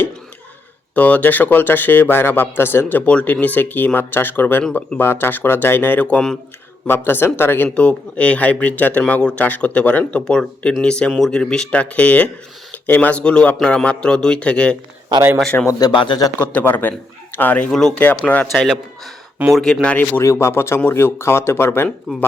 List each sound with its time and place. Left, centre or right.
0.9 s speech: left
3.1 s a man's voice: centre
6.8 s speech: left
7.7 s a man's voice: centre
15.8 s speech: left
16.4 s speech: left
17.7 s a man's voice: centre
17.9 s speech: left
18.5 s a man's voice: centre
20.2 s speech: left